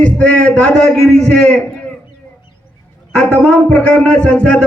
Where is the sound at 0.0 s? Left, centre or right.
Centre.